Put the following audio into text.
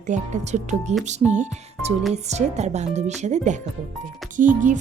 একটা ছোট্ট গিফট নিয়ে চলে এসছে তার বান্ধবীর সাথে দেখা করতে। কি গিফট?